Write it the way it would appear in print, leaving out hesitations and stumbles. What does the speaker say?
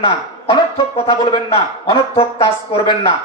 না, অনর্থক কথা বলবেন না, অনর্থক কাজ করবেন না।